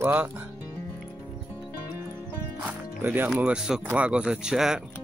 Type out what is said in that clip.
Qua vediamo verso qua cosa c'è.